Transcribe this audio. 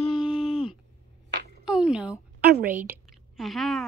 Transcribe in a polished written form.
Oh no, a raid. Aha.